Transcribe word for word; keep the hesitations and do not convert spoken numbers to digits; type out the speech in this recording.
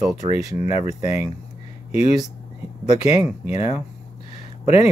Filtration and everything. He was the king, you know? But anyway.